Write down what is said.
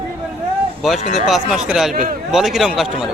বয়স কিন্তু 5 মাস করে আসবে। বলে কিরকম কাস্টমার?